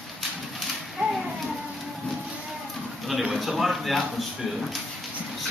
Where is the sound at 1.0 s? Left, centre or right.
Centre.